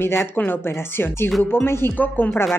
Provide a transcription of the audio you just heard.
Con la operación. Si Grupo México compraba